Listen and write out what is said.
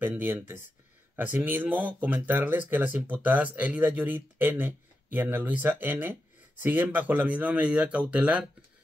pendientes. Asimismo, comentarles que las imputadas Elida Yurit N. y Ana Luisa N. siguen bajo la misma medida cautelar.